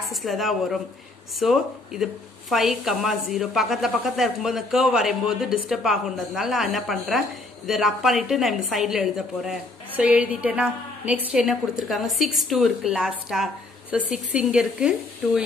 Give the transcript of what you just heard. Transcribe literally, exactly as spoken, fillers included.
ஆக்சிஸில் தான் வரும். ஸோ இது five comma zero பக்கத்தில் பக்கத்தில் இருக்கும்போது இந்த கர்வ் வரையும் போது டிஸ்டர்ப் ஆகுன்றதுனால நான் என்ன பண்ணுறேன், இதை ரப் பண்ணிட்டு நான் இந்த சைடில் எழுத போகிறேன். ஸோ எழுதிட்டேன்னா நெக்ஸ்ட் என்ன கொடுத்துருக்காங்க, சிக்ஸ் டூ இருக்குது லாஸ்ட்டாக. ஸோ சிக்ஸ் இங்கே இருக்குது, டூ.